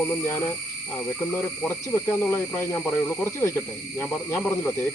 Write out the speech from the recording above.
ഒന്നും ഞാൻ വെക്കുന്നവർ കുറച്ച് വെക്കുക എന്നുള്ള അഭിപ്രായം ഞാൻ പറയുള്ളൂ. കുറച്ച് വയ്ക്കട്ടെ. ഞാൻ പറഞ്ഞല്ലോ, തേക്ക്.